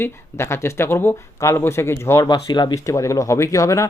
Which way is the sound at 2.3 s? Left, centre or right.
Left.